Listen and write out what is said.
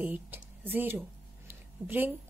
8 0. Bring